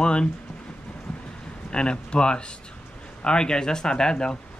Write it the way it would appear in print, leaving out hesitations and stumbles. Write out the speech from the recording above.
One and a bust. All right, guys, that's not bad though.